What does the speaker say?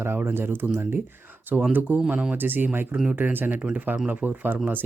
రావడం జరుగుతుందండి. సో అందుకు మనం వచ్చేసి మైక్రోన్యూట్రియంట్స్ అనేటువంటి ఫార్ములా 4, ఫార్ములా